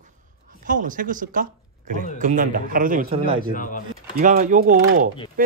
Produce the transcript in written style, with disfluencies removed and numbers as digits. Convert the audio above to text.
파우는 새거 쓸까? 그래, 겁난다. 하루 종일 틀어놔야 돼. 이거 요거.